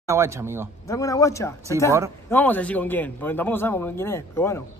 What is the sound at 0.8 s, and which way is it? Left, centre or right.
A man's voice, centre.